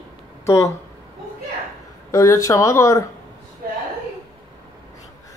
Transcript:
Tô. Por quê? Eu ia te chamar agora. Espera aí.